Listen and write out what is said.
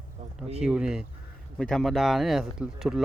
น้องคิวนี่ไม่ธรรมดานะเนี่ยสุด